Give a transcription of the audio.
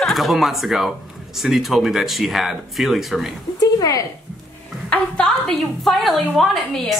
A couple months ago, Cindy told me that she had feelings for me. David, I thought that you finally wanted me.